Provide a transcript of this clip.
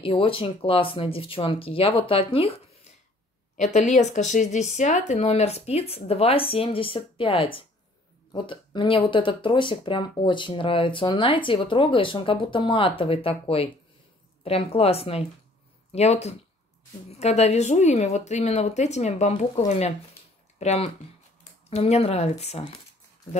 И очень классные, девчонки. Я вот от них, это леска 60 и номер спиц 2,75. Вот мне вот этот тросик прям очень нравится. Он, знаете, его трогаешь, он как будто матовый такой. Прям классный. Я вот, когда вяжу ими, вот именно вот этими бамбуковыми, прям, ну, мне нравится. Да.